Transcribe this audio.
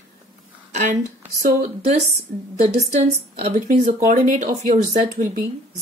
And so this, the distance, which means the coordinate of your Z will be